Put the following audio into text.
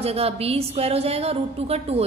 जगह B square हो जाएगा, √2 का 2 हो।